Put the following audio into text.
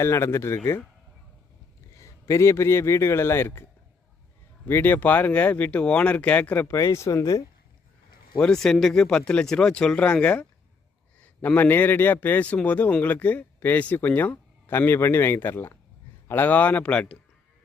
நடந்துகிட்டு இருக்குது. பெரிய பெரிய வீடுகளெல்லாம் இருக்குது. வீடியோ பாருங்கள். வீட்டு ஓனர் கேட்குற ப்ரைஸ் வந்து ஒரு சென்ட்டுக்கு 10 லட்ச ரூபா சொல்கிறாங்க. நம்ம நேரடியாக பேசும்போது உங்களுக்கு பேசி கொஞ்சம் கம்மி பண்ணி வாங்கி தரலாம். அழகான பிளாட்டு.